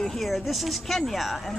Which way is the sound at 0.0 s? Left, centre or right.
Centre.